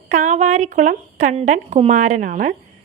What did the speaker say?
കാവാരിക്കുളം കണ്ടൻ കുമാരനാണ്.